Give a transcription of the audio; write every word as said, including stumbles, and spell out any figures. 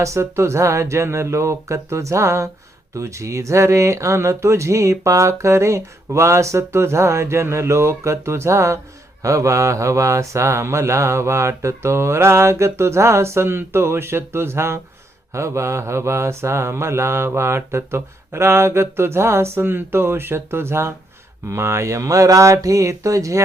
तुझा जनलोक तुझा, तुझी झरे अन तुझी पाखरे, वास तुझा जनलोक तुझा. हवा हवासा मला वाटतो, राग तुझा संतोष तुझा. हवा हवासा मला वाटतो, राग तुझा संतोष तुझा. माय मराठी तुझ्या.